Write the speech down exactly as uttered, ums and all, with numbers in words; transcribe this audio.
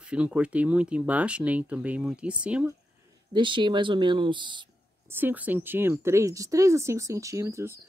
Não cortei muito embaixo, nem também muito em cima. Deixei mais ou menos cinco centímetros, três, de três a cinco centímetros.